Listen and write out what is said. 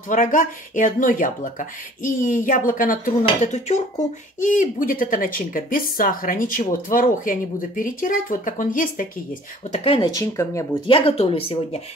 Творога и одно яблоко. И яблоко натру на вот эту терку, и будет эта начинка без сахара, ничего. Творог я не буду перетирать, вот как он есть, так и есть. Вот такая начинка у меня будет. Я готовлю сегодня.